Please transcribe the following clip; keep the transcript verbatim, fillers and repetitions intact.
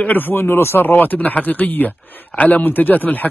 تعرفوا أنه لو صار رواتبنا حقيقية على منتجاتنا الحقيقية.